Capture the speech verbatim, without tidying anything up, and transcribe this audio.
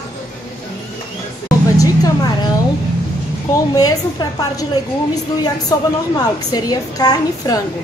Sopa de camarão com o mesmo preparo de legumes do yakisoba normal, que seria carne e frango.